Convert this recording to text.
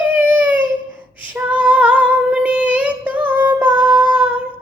সামনে তোমার।